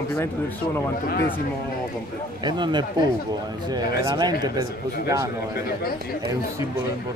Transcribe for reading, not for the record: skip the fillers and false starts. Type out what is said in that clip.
Compimento del suo 98° compleanno. E non è poco, cioè, veramente per Positano è un simbolo importante.